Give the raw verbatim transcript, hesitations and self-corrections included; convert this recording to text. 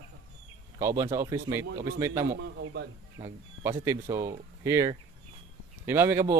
Kauban sa office mate, office mate na mo. Nag positive, so here lima mi kabuok.